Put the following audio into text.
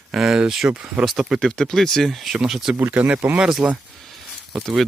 Щоб розтопити в теплиці, щоб наша цибулька не померзла. От.